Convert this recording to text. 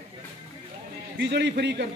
बिजली फ्री कर।